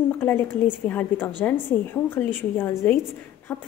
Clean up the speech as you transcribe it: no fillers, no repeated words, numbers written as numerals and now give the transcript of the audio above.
المقله اللي قليت فيها البيضنجان نسيحو، نخلي شوية زيت، نحط.